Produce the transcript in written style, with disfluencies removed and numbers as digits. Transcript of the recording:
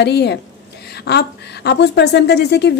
है। आप उस पर्सन का जैसे कि।